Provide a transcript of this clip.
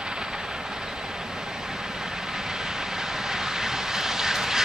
(no speech)